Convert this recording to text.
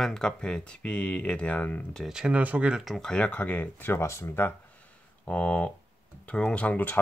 카페 TV에 대한 이제 채널 소개를 좀 간략하게 드려봤습니다. 동영상도